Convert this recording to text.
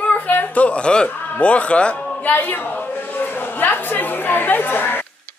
Morgen. Tot, huh, morgen? Ja, Jacob zei het gewoon weten.